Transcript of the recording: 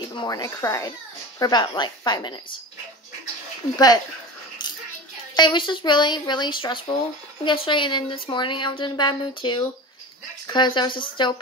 Even more, and I cried for about like 5 minutes. But it was just really, really stressful yesterday, and then this morning I was in a bad mood too, because I was just still